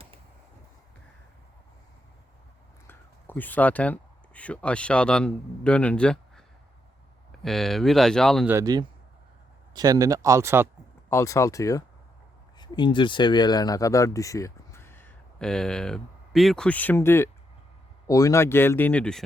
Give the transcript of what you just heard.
Kuş zaten şu aşağıdan dönünce virajı alınca diyeyim kendini alçaltıyor. İncir seviyelerine kadar düşüyor. Bir kuş şimdi oyuna geldiğini düşün.